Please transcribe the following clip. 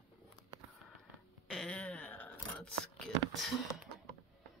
And let's get